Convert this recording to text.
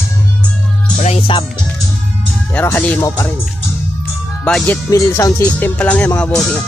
Wala yung sub. Pero halimaw pa rin. Budget meal sound system pa lang yan mga bossing.